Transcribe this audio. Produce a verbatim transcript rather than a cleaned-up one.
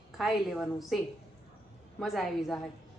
ખાઈ લેવાનું છે, મજા આવી જાય.